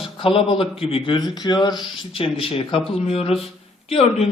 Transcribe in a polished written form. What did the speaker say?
Kalabalık gibi gözüküyor. Hiç endişeye kapılmıyoruz. Gördüğünüz